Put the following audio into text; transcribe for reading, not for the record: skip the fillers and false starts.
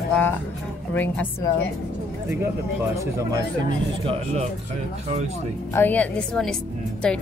Ring as well. They got the prices on most of them. You just got to look closely. Oh yeah, this one is